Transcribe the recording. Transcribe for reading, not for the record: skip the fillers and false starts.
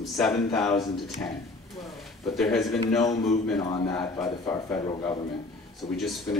7,000 to 10. But there has been no movement on that by our federal government. So we just finished.